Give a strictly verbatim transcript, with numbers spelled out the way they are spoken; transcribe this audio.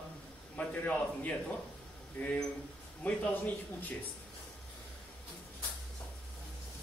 Материалов нету. Мы должны их учесть.